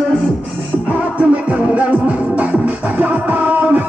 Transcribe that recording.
हाथ में कंगन।